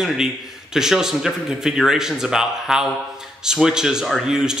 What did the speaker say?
To show some different configurations about how switches are used.